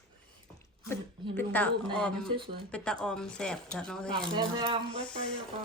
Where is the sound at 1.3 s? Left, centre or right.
Centre.